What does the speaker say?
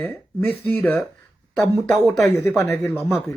မ့ၢ်သံဒီး တၢ်မူတၢ်အိၣ်တၢ်ယၢၤသ့ၣ်တဖၣ်န့ၣ်က့လီၤမၢ်ကွံာ်.